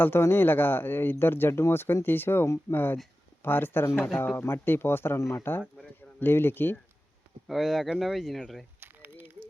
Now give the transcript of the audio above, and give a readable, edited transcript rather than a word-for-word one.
తోని ఇలాగా ఇద్దరు జడ్డు మోసుకొని తీసి పారిస్తారనమాట, మట్టి పోస్తారనమాట లెవెల్కి. ఎక్కడ.